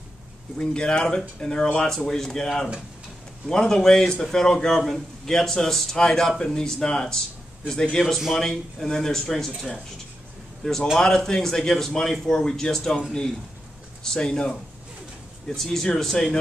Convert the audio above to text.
If we can get out of it, and there are lots of ways to get out of it. One of the ways the federal government gets us tied up in these knots is they give us money and then there's strings attached. There's a lot of things they give us money for we just don't need. Say no. It's easier to say no.